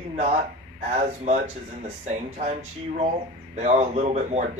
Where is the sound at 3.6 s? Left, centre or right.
Right.